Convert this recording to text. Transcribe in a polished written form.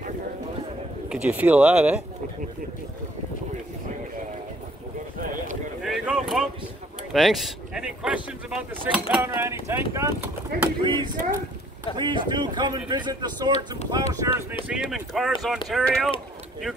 Could you feel that, eh? There you go, folks. Thanks. Any questions about the 6-pounder anti-tank gun? Please, please do come and visit the Swords and Plowshares Museum in Kars, Ontario. You